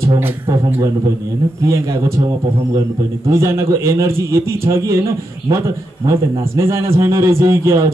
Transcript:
छेउमा पर्फर्म गर्नुपर्ने होइन, प्रियङ्काको छेउमा पर्फर्म गर्नुपर्ने, दुईजनाको एनर्जी यति छ कि होइन, मैले त नाच्नै जाने छैन रहेछ कि क्या।